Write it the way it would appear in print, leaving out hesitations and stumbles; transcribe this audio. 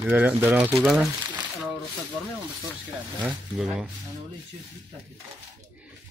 Daryo suvdan? Ana ruxsat bormi yo'qmi? So'rash kerak. Ha, bo'lma. Ana ular ichi bitta.